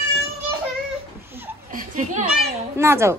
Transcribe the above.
नजाऊ।